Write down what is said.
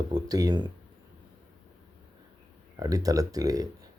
புத்தியின் அடித்தளத்திலே.